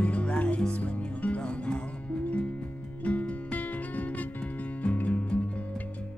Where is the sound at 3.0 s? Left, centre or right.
Left.